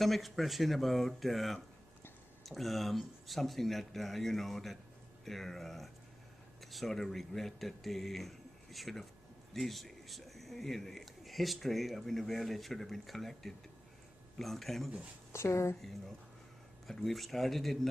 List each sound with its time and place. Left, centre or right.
0.0 s a man's voice: centre
15.3 s speech: left
16.8 s speech: centre